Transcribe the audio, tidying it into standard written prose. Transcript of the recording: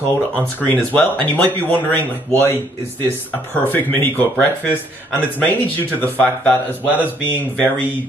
Code on screen as well. And you might be wondering, like, why is this a perfect Minicut breakfast? And it's mainly due to the fact that as well as being very